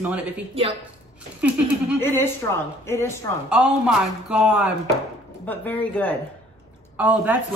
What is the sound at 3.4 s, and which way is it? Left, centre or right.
Speech, centre.